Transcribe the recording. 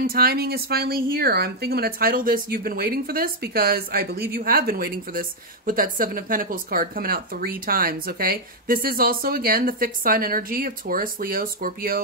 Timing is finally here. I think I'm going to title this, You've Been Waiting for This, because I believe you have been waiting for this with that Seven of Pentacles card coming out 3 times, okay? This is also, again, the fixed sign energy of Taurus, Leo, Scorpio,